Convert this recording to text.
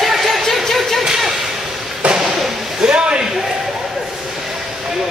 Good outing.